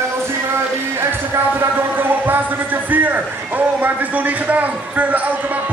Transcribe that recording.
En dan zien we die extra kaarten daar doorkomen op plaats nummer 4. Oh, maar het is nog niet gedaan. Veerle Aukema.